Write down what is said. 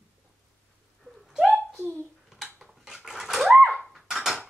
Keki.